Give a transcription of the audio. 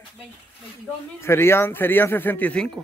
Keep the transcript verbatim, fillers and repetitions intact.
Serían, serían sesenta y cinco.